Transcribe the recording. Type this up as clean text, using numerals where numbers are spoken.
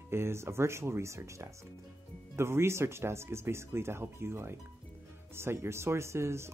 Is a virtual research desk. The research desk is basically to help you like cite your sources.